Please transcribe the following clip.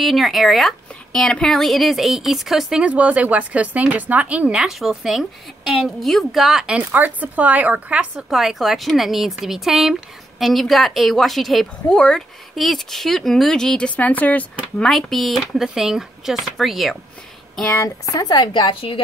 In your area, and apparently it is a East Coast thing as well as a West Coast thing, just not a Nashville thing, and you've got an art supply or craft supply collection that needs to be tamed, and you've got a washi tape hoard, these cute Muji dispensers might be the thing just for you. And since I've got you